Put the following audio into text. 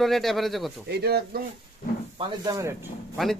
Rate এভারেজে কত? এইটার একদম পানির দামে রেট। পানির।